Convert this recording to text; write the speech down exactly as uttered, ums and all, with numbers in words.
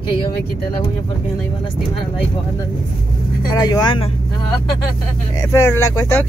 Que yo me quité las uñas porque no iba a lastimar a la Joana. A la Joana. Eh, pero la cuestión